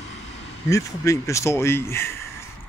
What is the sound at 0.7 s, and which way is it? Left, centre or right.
Speech, centre.